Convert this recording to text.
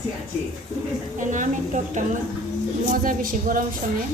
কেন আমের টকটা মজা বেশি গরম সময়।